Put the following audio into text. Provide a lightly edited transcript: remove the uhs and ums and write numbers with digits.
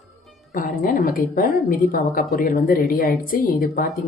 பாருங்கள், நமக்கு இப்போ மிதி பாவக்காய் பொரியல் வந்து ரெடி ஆயிடுச்சு. இது பார்த்தீங்க.